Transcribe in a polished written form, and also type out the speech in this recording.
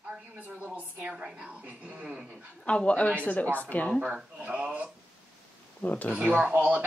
Our humans are a little scared right now. Oh, what are us a little scared? I don't know. You are all about.